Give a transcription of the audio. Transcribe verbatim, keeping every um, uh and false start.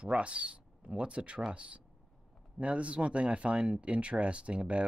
Truss. What's a truss? Now, this is one thing I find interesting about.